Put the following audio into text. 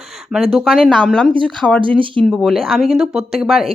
মানে দোকানে নামলাম কিছু খাওয়ার জিনিস কিনবো বলে। আমি কিন্তু প্রত্যেকবার।